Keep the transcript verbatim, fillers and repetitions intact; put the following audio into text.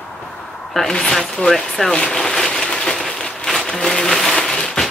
That in size four X L. Um,